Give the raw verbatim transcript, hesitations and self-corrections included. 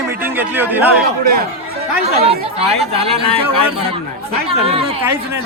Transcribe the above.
Meeting घेतली होती ना? काही झालं नाही. काही झालं नाही, काय फरक नाही. काहीच झालं नाही. काहीच नाही.